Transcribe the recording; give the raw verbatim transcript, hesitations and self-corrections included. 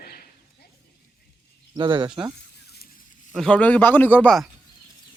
লেদা ঘাস না? মানে সব কি বাগুনি করবা?